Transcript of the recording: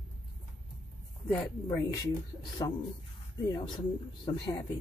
That brings you some, you know, some happiness.